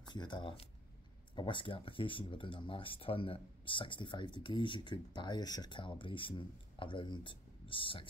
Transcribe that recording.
If you had a whisky application, you were doing a mash tun at 65 degrees, you could bias your calibration around 60.